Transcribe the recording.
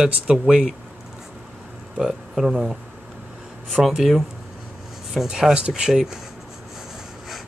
That's the weight, but I don't know. Front view, fantastic shape.